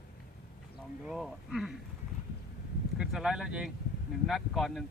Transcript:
ลองดู ขึ้นสไลด์แล้วยิงหนึ่งนัดก่อนหนึ่ง